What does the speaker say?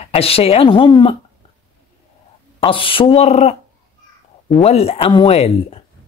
الشيئان هم الصور والأموال.